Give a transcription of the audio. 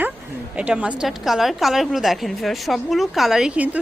এটা mustard colour. কালারগুলো দেখেন, সবগুলো কালারই কিন্তু।